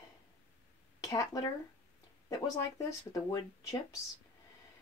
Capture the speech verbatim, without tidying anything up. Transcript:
cat litter that was like this with the wood chips.